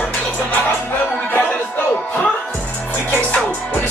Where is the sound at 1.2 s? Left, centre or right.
Left.